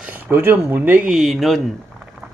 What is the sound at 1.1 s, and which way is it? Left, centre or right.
Speech, centre.